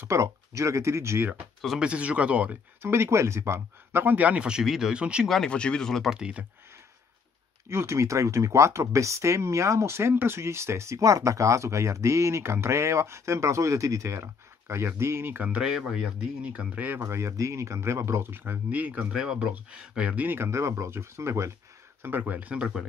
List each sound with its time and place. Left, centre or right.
0.0 s speech: right
1.8 s speech: centre
2.8 s speech: right
4.0 s speech: right
5.5 s speech: centre
6.0 s speech: centre
7.7 s speech: right
15.6 s speech: centre
16.5 s speech: right
17.0 s speech: right; by 20.2 s centre
20.2 s speech: right
22.0 s speech: right